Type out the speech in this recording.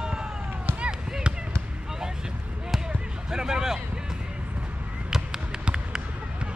Middle, middle, middle.